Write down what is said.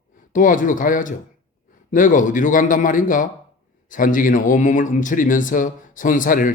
도와주러 가야죠. 내가 어디로 간단 말인가? 산지기는 온몸을 움츠리면서 손사래를.